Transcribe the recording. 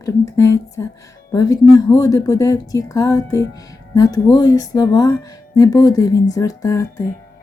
Примкнеться, бо від негоди буде втікати, на твої слова не буде він звертати.